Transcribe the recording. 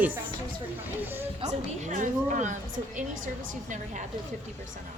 Vouchers for coming. So we have, so any service you've never had, they're 50% off.